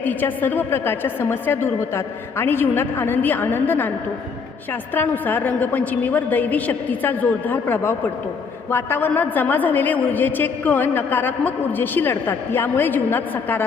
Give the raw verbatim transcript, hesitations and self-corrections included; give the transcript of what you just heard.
व्यक्तीच्या सर्व प्रकारच्या समस्या दूर होतात आणि जीवनात आनंदी आनंद नांदतो. शास्त्रानुसार रंगपंचमीवर दैवी शक्तीचा जोरदार प्रभाव पडतो. वातावरणात जमा झालेले ऊर्जेचे कण नकारात्मक ऊर्जेशी लढतात. यामुळे जीवनात सकारात्मक.